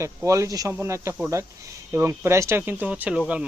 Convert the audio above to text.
Quality সম্পন্ন একটা product এবং প্রাইসটাও কিন্তু হচ্ছে লোকাল।